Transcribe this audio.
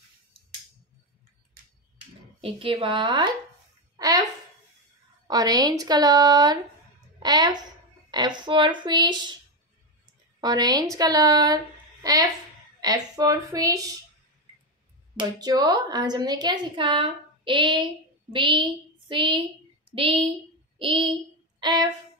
ए के बाद F, orange colour, F, F for fish, orange colour, F, F for fish. बच्चों, आज हमने क्या सीखा? A B C D E F।